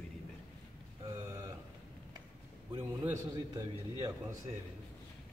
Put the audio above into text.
Biri imbere. Buri muntu wese uzitabira iriya concert.